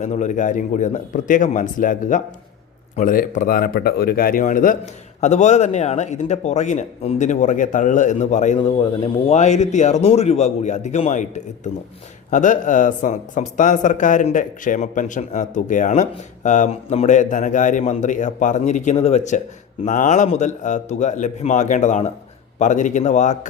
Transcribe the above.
എന്നുള്ളൊരു കാര്യം കൂടി ഒന്ന് പ്രത്യേകം മനസ്സിലാക്കുക. വളരെ പ്രധാനപ്പെട്ട ഒരു കാര്യമാണിത്. അതുപോലെ തന്നെയാണ് ഇതിന്റെ പുറകിന്, ഒന്നിന് പുറകെ തള്ള് എന്ന് പറയുന്നത് പോലെ തന്നെ 3600 രൂപ കൂടി അധികമായിട്ട് എത്തുന്നു. അത് സംസ്ഥാന സർക്കാരിന്റെ ക്ഷേമ പെൻഷൻ തുകയാണ്. നമ്മുടെ ധനകാര്യമന്ത്രി പറഞ്ഞിരിക്കുന്നത് വെച്ച് നാളെ മുതൽ തുക ലഭ്യമാകേണ്ടതാണ്. പറഞ്ഞിരിക്കുന്ന വാക്ക്.